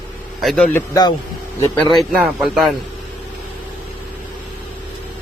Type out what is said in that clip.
Idol, left daw. Left and right na, paltan.